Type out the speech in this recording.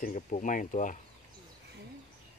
ชิ้นก็ปลูกใหม่ตัว